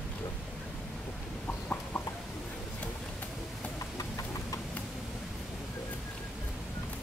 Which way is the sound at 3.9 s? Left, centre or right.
Left.